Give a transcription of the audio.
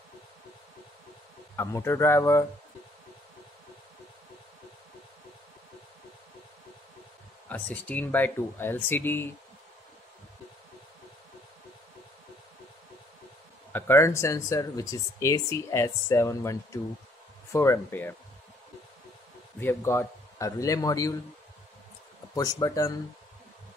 a motor driver, a 16x2 LCD, a current sensor which is ACS712 4 ampere. We have got a relay module, a push button,